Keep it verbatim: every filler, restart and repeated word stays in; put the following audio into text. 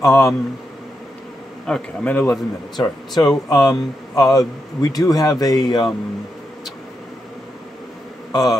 Um, okay, I'm at eleven minutes. All right. So um, uh, we do have a um, uh,